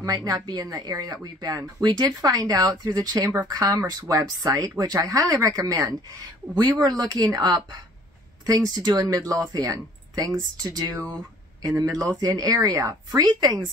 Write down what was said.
Might not be in the area that we've been. We did find out through the Chamber of Commerce website, which I highly recommend. We were looking up things to do in Midlothian, things to do in the Midlothian area, free things.